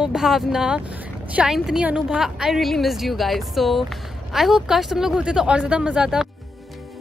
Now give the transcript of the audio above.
Bhavna, Shayantani, Anubha, I really missed you guys. So I hope काश तुम लोग होते तो और ज़्यादा मज़ा आता।